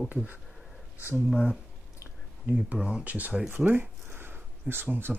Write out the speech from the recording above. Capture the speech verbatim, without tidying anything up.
Will give some uh, new branches hopefully. This one's a